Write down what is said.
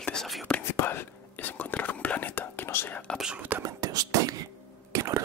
El desafío principal es encontrar un planeta que no sea absolutamente hostil, que no.